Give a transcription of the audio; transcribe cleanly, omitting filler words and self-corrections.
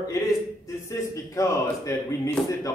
This is because that we missed the